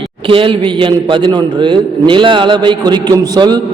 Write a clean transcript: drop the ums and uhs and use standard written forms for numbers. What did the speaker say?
கேள்வி எண் 11. நில அளவை குறிக்கும் சொல்?